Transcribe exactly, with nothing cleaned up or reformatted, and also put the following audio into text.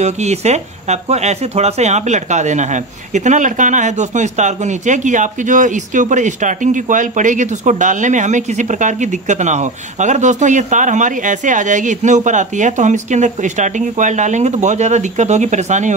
कि इसे आपको ऐसे थोड़ा सा यहाँ पे लटका देना है। इतना लटकाना है दोस्तों इस तार को नीचे कि आपकी जो इसके ऊपर स्टार्टिंग की कॉइल पड़ेगी तो उसको डालने में हमें किसी प्रकार की दिक्कत ना हो। अगर दोस्तों ये तार हमारी ऐसे आ जाएगी, इतने ऊपर आती है, तो हम इसके अंदर स्टार्टिंग की कॉइल डालेंगे तो बहुत ज़्यादा दिक्कत होगी, परेशानी।